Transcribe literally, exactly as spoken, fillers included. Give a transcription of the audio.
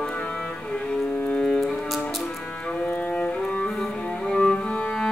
(no speech)